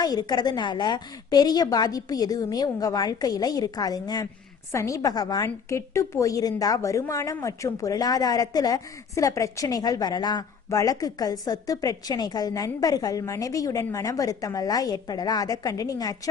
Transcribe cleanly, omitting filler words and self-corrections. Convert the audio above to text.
இருக்கிறதுனால பெரிய பாதிப்பு எதுவுமே உங்க வாழ்க்கையில இருக்காதுங்க. சனி பகவான் கெட்டு போயிருந்தா வருமானம் மற்றும் பொருளாதாரத்துல சில பிரச்சனைகள் வரலாம். வழக்குகள், சொத்து பிரச்சனைகள், நண்பர்கள், மனைவியுடன் மன வருத்தமெல்லாம் ஏற்படலாம். அதை கண்டு நீங்க அச்ச